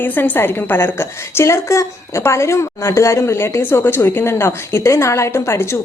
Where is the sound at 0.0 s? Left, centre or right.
Left.